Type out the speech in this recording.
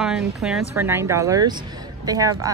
On clearance for $9. They have